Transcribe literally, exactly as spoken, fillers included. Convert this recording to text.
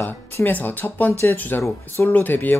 팀에서 첫 번째 주자로 솔로 데뷔에.